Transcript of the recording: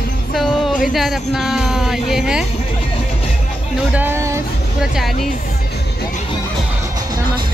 तो इधर अपना ये है नूडल्स, पूरा चाइनीज़।